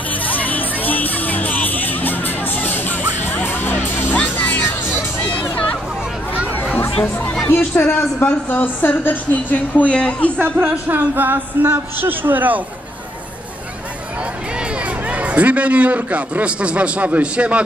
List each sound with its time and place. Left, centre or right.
0.1 s music: left
4.1 s music: left
7.4 s speech: left
8.2 s a woman's voice: left
9.9 s speech: left
10.3 s a man's voice: right
14.8 s a man's voice: right